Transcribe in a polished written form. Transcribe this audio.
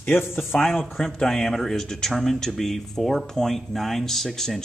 If the final crimp diameter is determined to be 4.96 inches,